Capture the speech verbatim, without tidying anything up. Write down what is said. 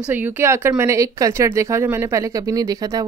सो UK आकर मैंने एक कल्चर देखा जो मैंने पहले कभी नहीं देखा था।